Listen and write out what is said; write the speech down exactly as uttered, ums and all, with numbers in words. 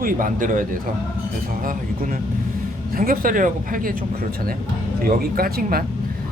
만들어야 돼서, 그래서 아, 이거는 삼겹살이라고 팔기에 좀 그렇잖아요. 그래서 여기까지만.